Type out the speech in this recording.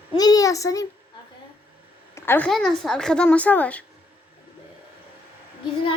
Nereye yaslanayım? Arkaya. Arkaya nasıl? Arkada masa var. Gidin.